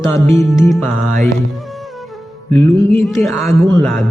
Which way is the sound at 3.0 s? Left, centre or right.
Centre.